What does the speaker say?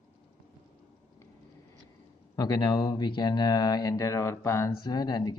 Okay, now we can enter our password and you